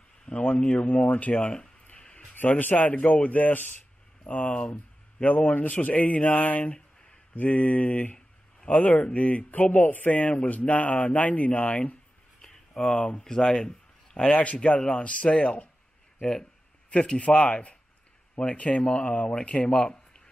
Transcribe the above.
And a 1 year warranty on it. So I decided to go with this. The other one, this was 89. The Kobalt fan was 99, because I actually got it on sale at 55 when it came up.